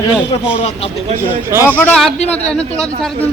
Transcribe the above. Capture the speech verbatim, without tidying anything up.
পকেটে হাত দি মাত্র এনে তোলা দি। সাড়ে।